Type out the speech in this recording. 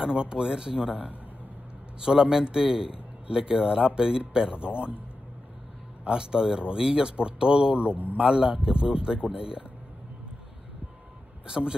No va a poder, señora. Solamente le quedará pedir perdón, hasta de rodillas, por todo lo mala que fue usted con ella. Esa muchacha.